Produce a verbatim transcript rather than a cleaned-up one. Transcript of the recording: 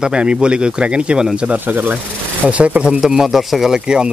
तपाईँ हामी बोलेको कुराकानी के भन्नुहुन्छ दर्शकहरूलाई? सर्वप्रथम त म दर्शकहरूलाई के अनुरोध।